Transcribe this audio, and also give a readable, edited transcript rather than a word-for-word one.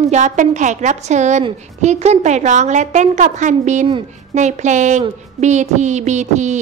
ยอดเป็นแขกรับเชิญที่ขึ้นไปร้องและเต้นกับฮันบินในเพลง BTBT.